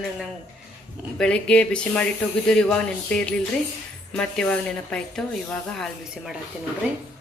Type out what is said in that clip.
ನಂಗೆ ಬೆಳಗ್ಗೆ ಬಿಸಿ ಮಾಡಿಟ್ಟು ಹೋಗಿದ್ದೀರಿ, ಇವಾಗ ನೆನಪೇ ಇರಲಿಲ್ಲ ರೀ. ಮತ್ತು ಇವಾಗ ನೆನಪಾಯಿತು, ಇವಾಗ ಹಾಲು ಬಿಸಿ ಮಾಡತ್ತೀನಿ ನೋಡ್ರಿ.